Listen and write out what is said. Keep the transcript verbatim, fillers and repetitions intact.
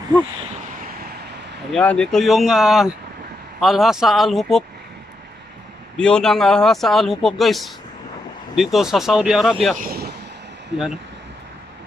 Ayan, ito yung uh, Al-Hasa Al-Hufuf. View ng Al-Hasa Al-Hufuf guys. Dito sa Saudi Arabia. Ayan.